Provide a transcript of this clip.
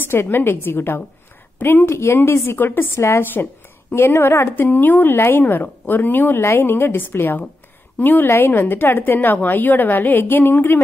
Statement execute ஆகும். Print end is equal to slash n. இங்க என்ன வரும்? அடுத்து நியூ லைன் வரும். ஒரு நியூ லைன் இங்க டிஸ்பிளே ஆகும். நியூ லைன் வந்துட்டு அடுத்து என்ன ஆகும்? ஐயோட value again increment.